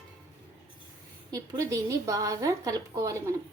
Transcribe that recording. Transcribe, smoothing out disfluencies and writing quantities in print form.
ఇప్పుడు దీన్ని బాగా కలుపుకోవాలి మనం.